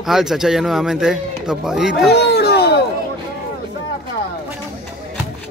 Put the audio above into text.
Alza Chaya nuevamente, tapadita.